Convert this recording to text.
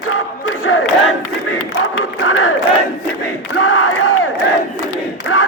24-এ NCP, অভ্যুত্থানে NCP, লড়াইয়ে NCP.